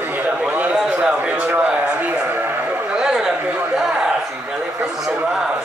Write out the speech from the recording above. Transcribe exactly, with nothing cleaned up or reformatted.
Cagaron la pelota, la mierda. Cagaron la pelota, la defensa va.